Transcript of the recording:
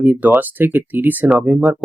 10 থেকে 30শে নভেম্বর।